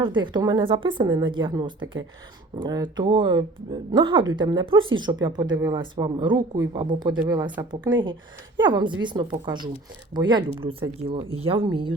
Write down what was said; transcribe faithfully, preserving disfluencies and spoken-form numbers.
Завжди, хто в мене записаний на діагностики, е, то нагадуйте мене, просіть, щоб я подивилась вам руку або подивилася по книгі. Я вам, звісно, покажу, бо я люблю це діло і я вмію.